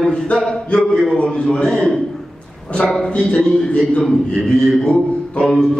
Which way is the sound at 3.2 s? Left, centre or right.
Left.